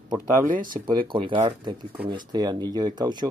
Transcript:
Portable, se puede colgar de aquí con este anillo de caucho.